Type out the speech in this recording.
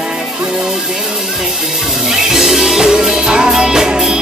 Like you really make me.